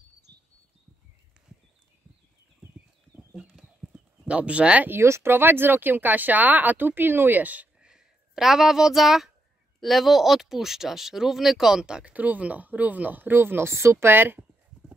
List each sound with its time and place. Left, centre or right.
3.9 s horse: right
5.0 s speech: right
5.3 s speech: right
8.4 s a child's voice: centre
12.1 s speech: right